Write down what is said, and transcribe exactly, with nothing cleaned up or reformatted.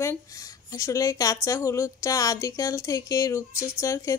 আসলে কাঁচা হলুদটা আদিকাল থেকে রূপচর্চার ক্ষেত্রে।